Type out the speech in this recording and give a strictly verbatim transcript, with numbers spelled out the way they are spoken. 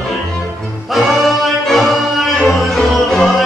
Hai, hai, hai.